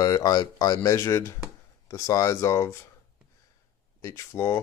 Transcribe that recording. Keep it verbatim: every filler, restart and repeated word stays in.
I, I measured the size of each floor.